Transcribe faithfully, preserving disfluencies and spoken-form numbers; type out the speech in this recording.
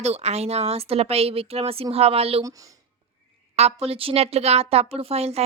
ఆయన ఆస్తులపై విక్రమసింహ వాళ్ళు అప్పులిచ్చినట్లుగా తప్పుడు ఫైల్.